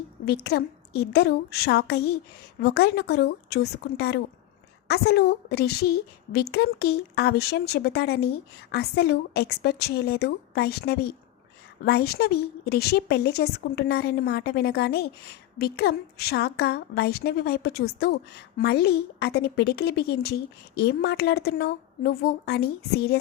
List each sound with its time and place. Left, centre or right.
0.4 s a woman's voice: left